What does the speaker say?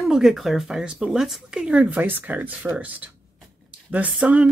And we'll get clarifiers, but let's look at your advice cards first. The Sun.